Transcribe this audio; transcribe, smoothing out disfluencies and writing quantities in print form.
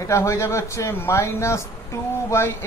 এটা হয়ে যাবে হচ্ছে -2 বাই।